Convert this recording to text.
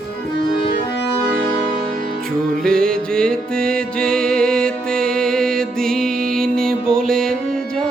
চলে যেতে যেতে দিন বলে।